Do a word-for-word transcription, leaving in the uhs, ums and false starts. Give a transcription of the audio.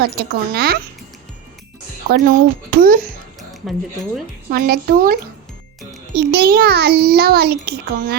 போட்டுக்கோங்க. கொஞ்சம் உப்பு, மஞ்சத்தூள், மஞ்சத்தூள், இதையும் நல்லா வதக்கிக்கோங்க.